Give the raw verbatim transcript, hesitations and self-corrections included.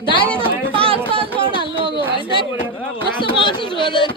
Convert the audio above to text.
दाइले त पाँच पाँच पाउन्ड हाल्नु भएको होइन? कस्तो महसुस भयो?